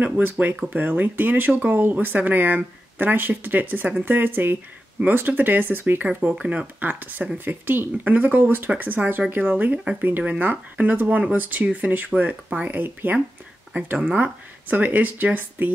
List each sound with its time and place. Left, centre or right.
0.0 s speech: right
6.4 s speech: centre
6.8 s speech: right
13.9 s speech: centre